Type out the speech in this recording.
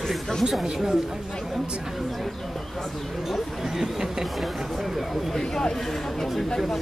Man muss auch nicht immer mit allen Leuten rumzanken.